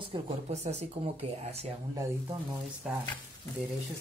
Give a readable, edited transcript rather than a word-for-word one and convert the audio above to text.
Que el cuerpo está así como que hacia un ladito, no está derecho.